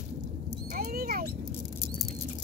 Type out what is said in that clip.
Ini guys.